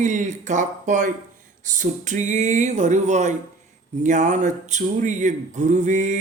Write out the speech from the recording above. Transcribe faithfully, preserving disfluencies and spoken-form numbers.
காப்பாய், சுற்றியே வருவாய் ஞானச் சூரிய குருவே.